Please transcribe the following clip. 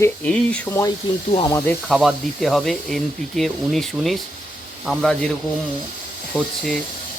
এই সময় কিন্তু আমাদের খাবার দিতে হবে NPK 19-19। আমরা যেরকম হচ্ছে।